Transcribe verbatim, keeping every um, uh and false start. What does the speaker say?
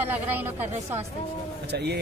लग रहा है, इन्हों कर रहे स्वास्थ्य। अच्छा, ये।